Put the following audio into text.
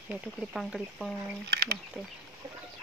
Dia tuh kelipang-kelipeng. Nah tuh.